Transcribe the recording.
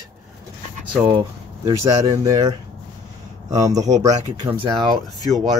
So there's that in there. The whole bracket comes out, fuel water.